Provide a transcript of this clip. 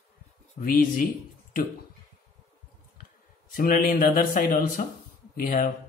VG2. Similarly, in the other side also we have